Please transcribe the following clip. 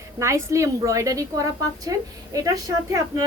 Nicely embroidery করা পাচ্ছেন। এটার সাথে আপনারা